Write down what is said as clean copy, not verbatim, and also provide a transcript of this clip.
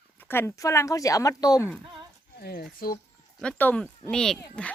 คันฝรั่งเขาสิเอามาต้ม เออซุป มาต้มนี่